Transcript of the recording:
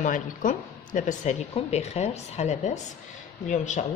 عليكم، لاباس عليكم؟ بخير، صحة لاباس. اليوم ان شاء الله.